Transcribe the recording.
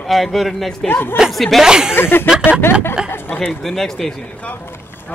All right, go to the next station. Sit back. Okay, the next station.